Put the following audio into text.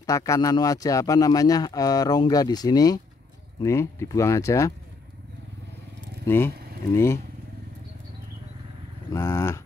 Ciptakan anu aja, apa namanya, rongga di sini. Nih, dibuang aja. Nih, ini. Nah.